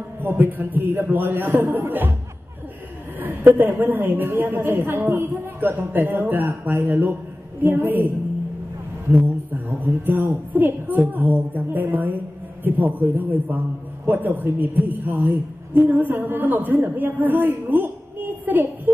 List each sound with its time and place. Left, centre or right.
0.2 s a woman's voice: right
3.2 s a woman's voice: right
5.8 s a woman's voice: right
9.7 s a woman's voice: right